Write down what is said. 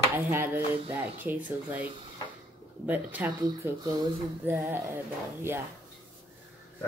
I had it in that case. It was like, but Tapu Koko was in there, and yeah.